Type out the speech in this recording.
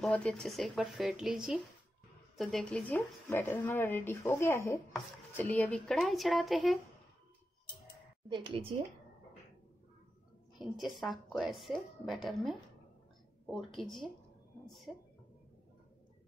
बहुत ही अच्छे से एक बार फेंट लीजिए। तो देख लीजिए बैटर हमारा रेडी हो गया है। चलिए अभी कढ़ाई चढ़ाते हैं। देख लीजिए हिंचे साग को ऐसे बैटर में पोर कीजिए ऐसे।